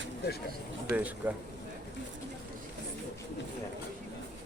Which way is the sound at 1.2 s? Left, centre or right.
Centre.